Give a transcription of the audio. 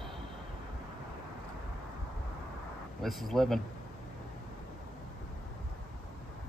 This is living.